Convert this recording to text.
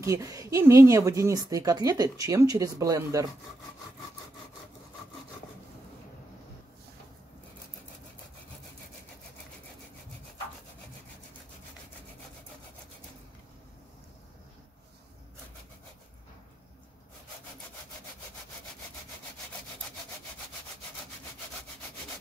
И менее водянистые котлеты, чем через блендер.